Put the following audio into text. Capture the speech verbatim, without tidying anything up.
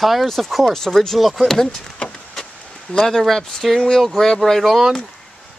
Tires, of course, original equipment. Leather wrapped steering wheel, grab right on.